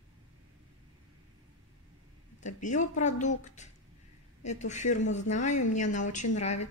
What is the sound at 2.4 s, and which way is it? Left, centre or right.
A woman's voice, left.